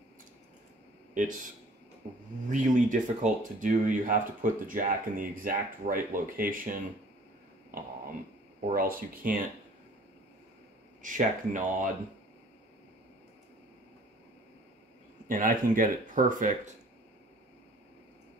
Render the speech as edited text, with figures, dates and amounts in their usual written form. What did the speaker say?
It's really difficult to do. You have to put the jack in the exact right location, or else you can't check nod. And I can get it perfect.